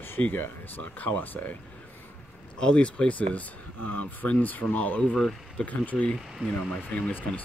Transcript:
Shiga, I saw Kawase. All these places, friends from all over the country. You know, my family's kind of